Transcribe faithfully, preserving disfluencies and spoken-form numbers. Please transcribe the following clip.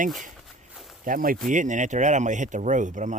Think that might be it, and then after that I might hit the road, but I'm not.